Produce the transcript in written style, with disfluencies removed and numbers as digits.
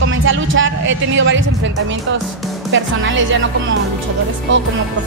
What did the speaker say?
Comencé a luchar, he tenido varios enfrentamientos personales, ya no como luchadores o como profesionales.